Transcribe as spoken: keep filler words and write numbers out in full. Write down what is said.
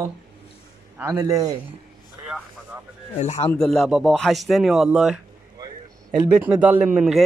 عامل إيه؟ إيه يا أحمد، عامل إيه؟ الحمد لله بابا، وحشتني والله. كويس. البيت مضلم من غير.